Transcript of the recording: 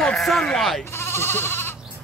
Sunlight.